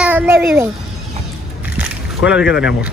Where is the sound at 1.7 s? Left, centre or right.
Centre.